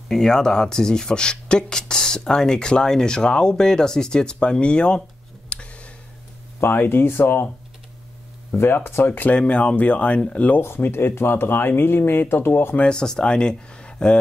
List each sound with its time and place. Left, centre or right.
0.1 s speech: centre
5.5 s a sound: centre
6.6 s speech: left
8.5 s speech: left
9.3 s speech: centre
10.6 s speech: left
12.7 s speech: centre